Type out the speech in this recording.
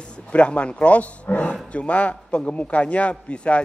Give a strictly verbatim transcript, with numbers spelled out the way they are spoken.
Brahman Cross, cuma penggemukannya bisa.